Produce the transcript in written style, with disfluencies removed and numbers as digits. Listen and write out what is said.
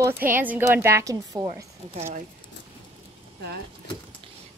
Both hands and going back and forth. Okay, like that.